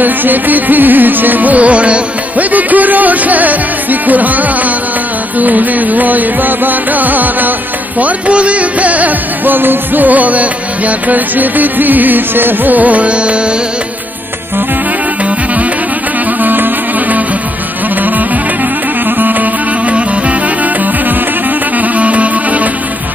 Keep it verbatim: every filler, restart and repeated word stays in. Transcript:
Qefi ty që more, oj bukuroshe, si kurhana, dulin oj babanana, fort pullite, po luksove, ja për qefi ty që more.